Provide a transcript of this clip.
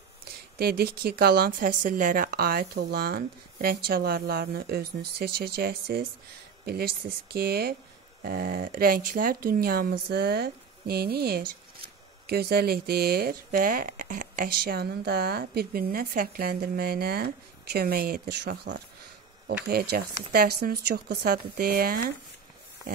Dedik ki, qalan fəsillərə aid olan rəng çalarlarını özünüz seçəcəksiniz. Bilirsiniz ki, rənglər dünyamızı neyniyir? Gözəl edir və əşyanın da bir-birindən fərqləndirməyinə kömək edir uşaqlar. Oxuyacaqsınız. Dərsimiz çox qısadır deyə.